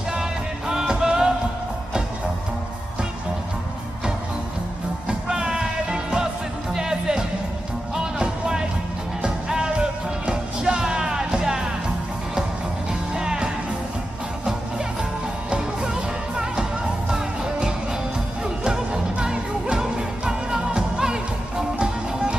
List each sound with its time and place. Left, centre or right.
0.1 s music: centre
5.0 s music: centre
13.1 s music: centre
15.5 s music: centre